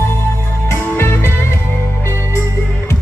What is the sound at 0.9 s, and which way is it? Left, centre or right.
Music, left.